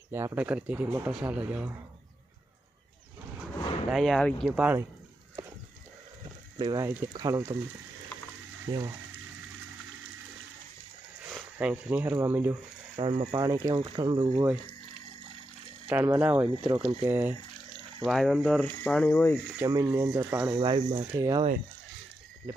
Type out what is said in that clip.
એટલે આપણે કરી દીધી મોટર ચાલુ જવા. અહીંયા આવી ગયું પાણી. આપણી વાય દેખાડું તમને એવો. અહીંથી નિહરવા માંડ્યું. ટાણમાં પાણી કેવું ઠંડુ હોય, ટાણમાં ના હોય મિત્રો, કેમ કે વાયુ અંદર પાણી હોય, જમીનની અંદર પાણી વાયુમાંથી આવે એટલે.